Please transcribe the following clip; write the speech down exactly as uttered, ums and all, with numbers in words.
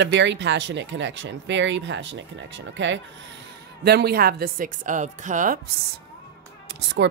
A very passionate connection. Very passionate connection, okay? Then we have the Six of Cups. Scorpio.